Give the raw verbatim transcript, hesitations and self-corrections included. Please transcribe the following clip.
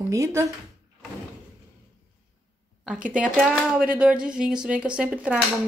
Comida. Aqui tem até o abridor de vinho, se bem que eu sempre trago.